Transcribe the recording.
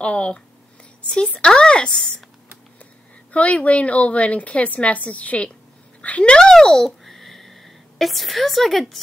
All. She's us! Hurley leaned over and kissed Max's cheek. I know! It feels like a